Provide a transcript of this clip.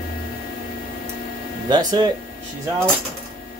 That's it. She's out.